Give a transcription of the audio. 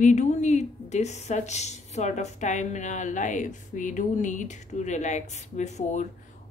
We do need this such sort of time in our life. We do need to relax before.